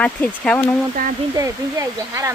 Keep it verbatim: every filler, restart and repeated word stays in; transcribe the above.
આથી જ ખાવાનું. હું તો આ ભીંજાઈ ભીંજાઈ જાય હારા.